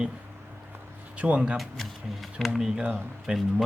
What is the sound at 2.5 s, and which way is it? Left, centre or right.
Speech, centre.